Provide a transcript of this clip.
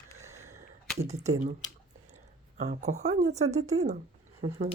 І дитину. А кохання — це дитина.